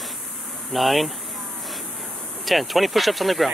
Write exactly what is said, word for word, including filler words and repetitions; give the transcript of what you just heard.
nine, ten. twenty push-ups on the ground.